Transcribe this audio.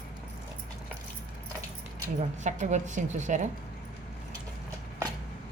ఇదిగో చక్కగా వచ్చింది చూసారా.